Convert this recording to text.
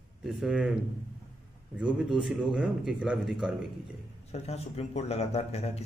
तो इसमें जो भी दोषी लोग हैं उनके खिलाफ विधिक कार्रवाई की जाएगी। सर, जहां सुप्रीम कोर्ट लगातार कह रहा है कि।